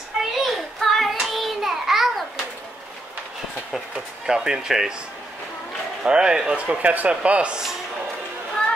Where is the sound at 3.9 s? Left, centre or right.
Centre.